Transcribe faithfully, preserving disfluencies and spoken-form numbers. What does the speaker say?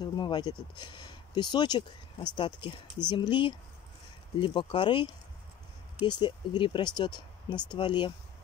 Вымывать этот песочек, остатки земли, либо коры, если гриб растет на стволе.